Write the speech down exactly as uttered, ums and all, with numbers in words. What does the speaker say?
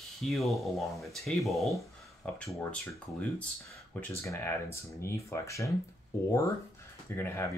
Heel along the table up towards her glutes, which is gonna add in some knee flexion, or you're gonna have